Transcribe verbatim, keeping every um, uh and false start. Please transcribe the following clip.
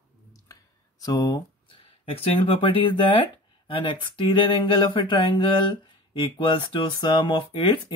So exterior angle property is that an exterior angle of a triangle equals to sum of its